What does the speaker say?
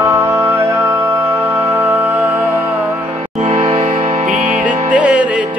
आया। पीड़ तेरे।